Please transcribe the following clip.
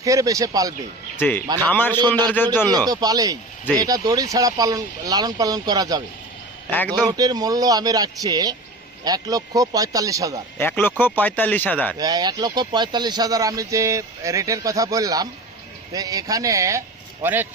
শখের বেশি পালবে। মানে জি, খামার সৌন্দর্যের জন্য তো পালেই। এটা দড়ি ছাড়া লালন পালন করা যাবে। একদম। গরুটির মূল্য আমি রাখছি 1,45,000। 1,45,000। 1,45,000 আমি যে রেটের কথা বললাম, তো এখানে অনেক।